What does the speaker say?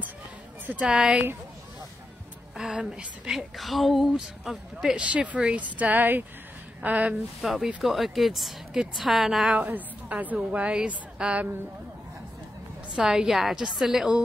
Today. It's a bit cold, I'm a bit shivery today, but we've got a good turnout as always. So yeah, just a little